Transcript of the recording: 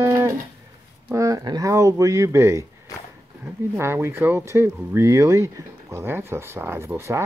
What? And how old will you be? I'll be 9 weeks old too. Really? Well, that's a sizable size.